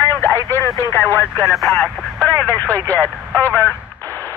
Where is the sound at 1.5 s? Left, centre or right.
Centre.